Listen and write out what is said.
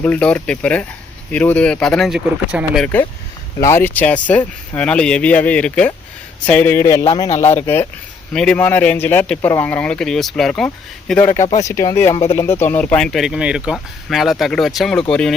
Double door tipper, 20 15 குறுக்கு channel இருக்குது. Lorry chase, அதனால் ஹெவியாகவே இருக்குது. சைடு வீடு எல்லாமே நல்லா இருக்குது. மீடியமான ரேஞ்சில் டிப்பர் வாங்குறவங்களுக்கு இது யூஸ்ஃபுல்லாக இருக்கும். இதோட கெப்பாசிட்டி வந்து 80லேருந்து 90 பாயிண்ட் வரைக்குமே இருக்கும். மேலே தகடு வச்சா உங்களுக்கு ஒரு யூனிட்.